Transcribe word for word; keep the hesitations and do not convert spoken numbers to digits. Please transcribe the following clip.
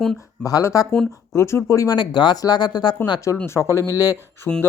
ভালো থাকুন, প্রচুর পরিমাণে গাছ লাগাতে থাকুন, আর চলুন সকলে মিলে সুন্দর।